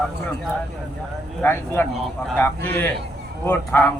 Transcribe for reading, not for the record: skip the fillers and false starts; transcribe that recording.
ได้เคลื่อนออกจากที่พุทธัง